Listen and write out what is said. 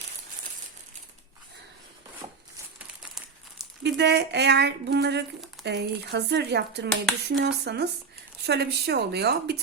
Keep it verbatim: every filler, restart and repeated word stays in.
Bir de eğer bunları e, hazır yaptırmayı düşünüyorsanız şöyle bir şey oluyor. Bir